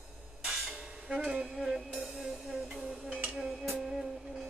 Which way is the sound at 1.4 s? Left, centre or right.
Centre.